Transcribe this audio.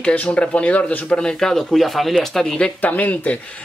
Que es un reponedor de supermercado cuya familia está directamente